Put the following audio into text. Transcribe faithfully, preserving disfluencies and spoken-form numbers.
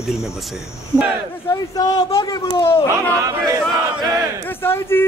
दिल में बसे हैं। देसाई साहब आगे बढ़ो, हम आपके साथ हैं। देसाई जी।